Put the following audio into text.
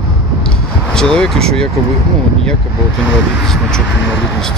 Человек еще якобы, ну не якобы, вот инвалид, значок инвалидности.